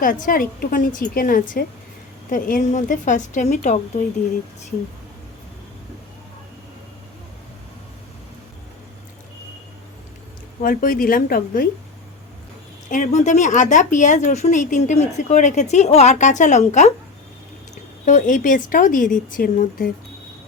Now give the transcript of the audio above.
আছে আর একটুখানি চিকেন আছে। তো এর মধ্যে ফার্স্টে আমি টক দই দিয়ে দিচ্ছি। অল্পই দিলাম টক দই। এর মধ্যে আমি আদা, পেঁয়াজ, রসুন এই তিনটে মিক্সি করে রেখেছি, ও আর কাঁচা লঙ্কা। তো এই পেস্টটাও দিয়ে দিচ্ছি এর মধ্যে।